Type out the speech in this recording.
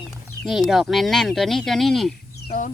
นี่ดอกแน่นๆตัวนี้ตัวนี้นี่